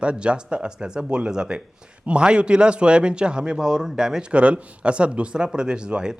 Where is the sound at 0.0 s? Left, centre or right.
Right.